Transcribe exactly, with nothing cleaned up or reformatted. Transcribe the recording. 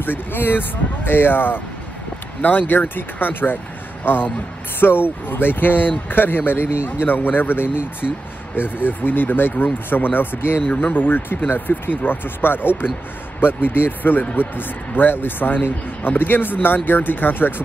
It is a uh, non-guaranteed contract, um, so they can cut him at any, you know, whenever they need to. If, if we need to make room for someone else. Again, you remember we were keeping that fifteenth roster spot open, but we did fill it with this Bradley signing. Um, but again, this is a non-guaranteed contract, so